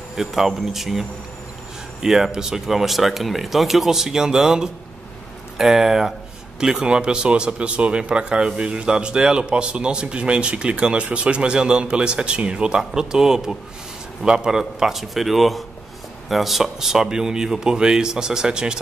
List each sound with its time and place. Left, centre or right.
0.1 s speech: centre